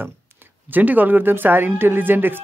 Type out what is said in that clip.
Genetic algorithms are intelligent.